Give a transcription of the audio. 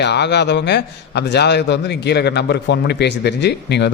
ஆகாதவங்க அந்த ஜாதகத்தை வந்து நீங்கள் கீழே இருக்கிற நம்பருக்கு ஃபோன் பண்ணி பேசி தெரிஞ்சு நீங்கள் வந்து.